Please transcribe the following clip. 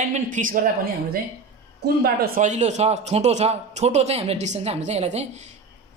Alignment fix गर्दा पनि हाम्रो चाहिँ कुन बाटो सजिलो छ, छोटो छ, छोटो चाहिँ हामीले डिस्टेन्स चाहिँ हामीले चाहिँ यसलाई चाहिँ।